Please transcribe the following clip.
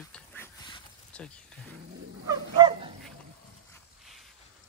갑자기 이래.